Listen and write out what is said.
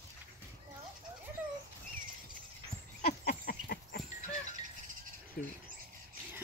Cute.